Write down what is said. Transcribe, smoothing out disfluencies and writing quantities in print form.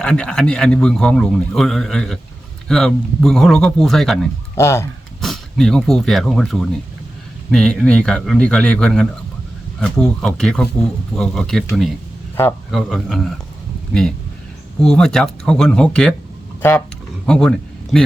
อันนี้บึงของหลวงนี่เออ บึงของหลวงก็ปูใส่กันนี่ นี่ของปูแปดของคนศูนย์นี่ นี่ก็เลขเพิ่นกัน ปูเอาเกตของปูปูเอาเกตตัวนี้ ครับ ก็เออ นี่ ปูมาจับของคนหกเกต ครับ ของคนนี่